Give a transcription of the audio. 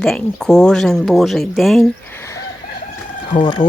День, кожен божий день. Город.